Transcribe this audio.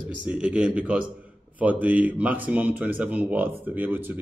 USB-C again, because for the maximum 27 watts to be able to be